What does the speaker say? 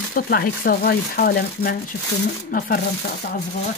تطلع هيك صاغاي بحالها مثل ما شفتوا، ما فرمتها قطع صغار.